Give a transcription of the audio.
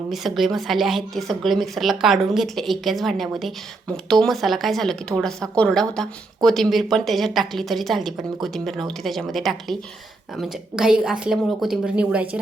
मी सगळे मसाले आहेत ते सगळे मिक्सरला काढून घेतले एकाच भांड्यामध्ये. मग तो मसाला काय झालं की थोडासा कोरडा होता. कोथिंबीर पण त्याच्यात टाकली तरी चालते, पण मी कोथिंबीर नव्हती त्याच्यामध्ये टाकली, म्हणजे घाई असल्यामुळं कोथिंबीर निवडायची.